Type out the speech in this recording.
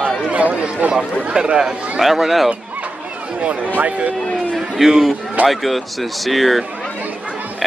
We not running 4x4. That ass. I run out. Who on it? Micah. You, Micah, Sincere,